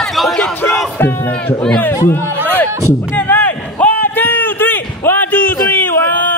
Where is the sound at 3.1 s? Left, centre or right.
Left.